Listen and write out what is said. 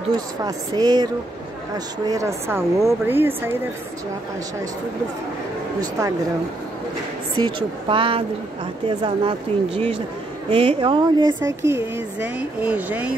Dos Faceiros, Cachoeira Salobra. Isso aí deve já achar isso tudo no Instagram. Sítio Padre, artesanato indígena. E olha esse aqui, Engenho.